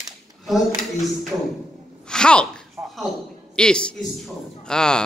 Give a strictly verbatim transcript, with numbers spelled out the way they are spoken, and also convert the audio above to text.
Hulk is strong. Hulk Hulk is is strong. Ah.